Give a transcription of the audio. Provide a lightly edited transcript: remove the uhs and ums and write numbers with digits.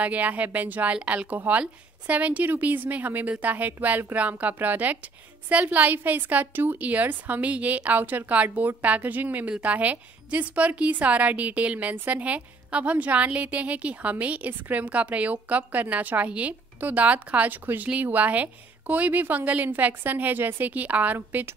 गया है benzyl alcohol. 70 rupees में हमें मिलता है 12 ग्राम का product. Shelf life है इसका 2 इयर्स। हमें ये outer cardboard packaging में मिलता है जिस पर की सारा डिटेल मेंशन है। अब हम जान लेते हैं कि हमें इस क्रीम का प्रयोग कब करना चाहिए। तो दांत खाज खुजली हुआ है, कोई भी फंगल इन्फेक्शन है जैसे कि आर्म पिट।